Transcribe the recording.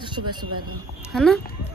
सुबह सुबह का, है ना।